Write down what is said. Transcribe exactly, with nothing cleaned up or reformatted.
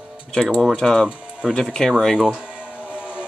Check it one more time from a different camera angle.